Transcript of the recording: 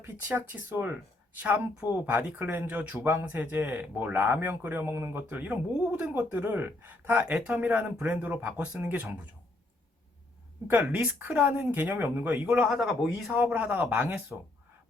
치약 칫솔, 샴푸, 바디 클렌저, 주방 세제, 뭐 라면 끓여 먹는 것들, 이런 모든 것들을 다 애터미라는 브랜드로 바꿔 쓰는 게 전부죠. 그러니까 리스크라는 개념이 없는 거예요. 이걸로 하다가 뭐 이 사업을 하다가 망했어.